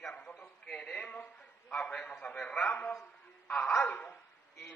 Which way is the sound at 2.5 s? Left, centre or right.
Left.